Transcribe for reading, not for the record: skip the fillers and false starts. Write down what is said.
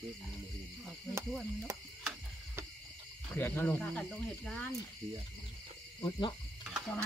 ອອກໄປຊວນມັນเนาะ เขียดนะลุง พากันลงเฮ็ดงาน อึดเนาะ